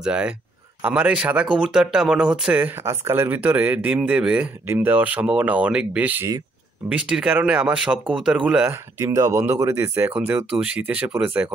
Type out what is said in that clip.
যায়। আমার এই সাদা কবুতরটা মনে হচ্ছে আজকালের ভিতরে ডিম দেবে, ডিম দেওয়ার সম্ভাবনা অনেক বেশি। বৃষ্টির কারণে আমার সব কবুতরগুলা ডিম দেওয়া বন্ধ করে দিয়েছে। এখন যেহেতু শীত এসে পড়েছে, এখন।